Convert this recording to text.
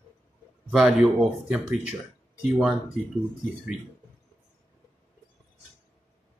value of temperature T1, T2, T3.